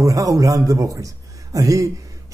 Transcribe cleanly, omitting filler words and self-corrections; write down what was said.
Old hand the bucket. And he